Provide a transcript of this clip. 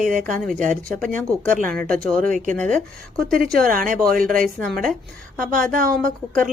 ചെയ്തേക്കാമെന്ന് വിചാരിച്ചു. അപ്പം ഞാൻ കുക്കറിലാണ് കേട്ടോ ചോറ് വെക്കുന്നത്. കുത്തിരിച്ചോറാണ്, ബോയിൽഡ് റൈസ് നമ്മുടെ. അപ്പോൾ അതാവുമ്പോൾ കുക്കറിൽ.